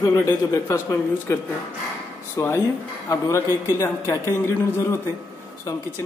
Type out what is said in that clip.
Favourite है जो breakfast में हम यूज करते हैं। सो आइए अब डोरा केक के लिए हम क्या क्या इंग्रेडिएंट जरूरत है, सो हम किचन।